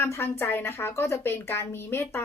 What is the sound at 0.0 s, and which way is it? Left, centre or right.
A woman's voice, left.